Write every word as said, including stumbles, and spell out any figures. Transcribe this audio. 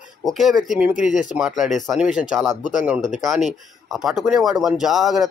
ఒకే వ్యక్తి మిమిక్రీ చేసి మాట్లాడే సన్నివేశం చాలా అద్భుతంగా ఉంటుంది. కానీ ఆ పట్టుకునేవాడు మన జాగ్రత్త.